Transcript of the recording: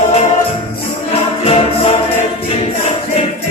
Una flor con espinas.